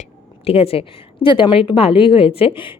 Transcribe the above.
ঠিক আছে, যাতে আমার একটু ভালোই হয়েছে।